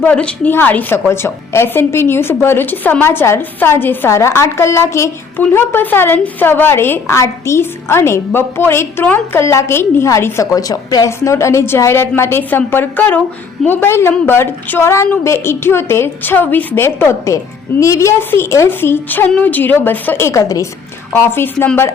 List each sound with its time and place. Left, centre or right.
0.0 s speech: centre
1.1 s a woman's voice: left
4.1 s a woman's voice: left
5.5 s a woman's voice: left
10.4 s a woman's voice: left
13.7 s a woman's voice: left
18.2 s a woman's voice: left
20.1 s a woman's voice: left
21.1 s a woman's voice: left